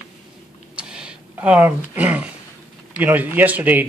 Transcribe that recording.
You know, yesterday